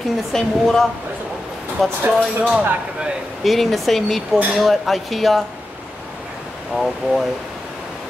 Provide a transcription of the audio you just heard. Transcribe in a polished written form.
The same water. What's going on? Eating the same meatball meal at IKEA. Oh boy.